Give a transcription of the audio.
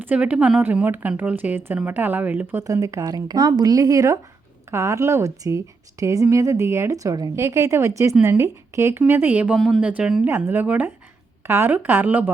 కూర్చోబెట్టి మనం remote control చేయొచ్చు అనమాట. అలా వెళ్ళిపోతుంది కార్. ఇంకా మా బుల్లి హీరో కార్లో వచ్చి స్టేజ్ మీద దిగాడు చూడండి. కేక్ అయితే వచ్చేసిందండి. కేక్ మీద ఏ బొమ్మ ఉందో చూడండి. అందులో కూడా కారు, కారులో.